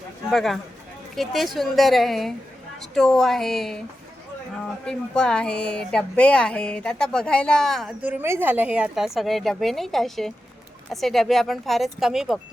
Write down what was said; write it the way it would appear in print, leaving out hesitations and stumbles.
बघा किती सुंदर आहे. स्टोव आहे, पिंप आहे, डब्बे आहेत. आता बघायला दुर्मिळ झालं हे आता सगळे डबे नाही का, असे असे डबे आपण फारच कमी बघतो.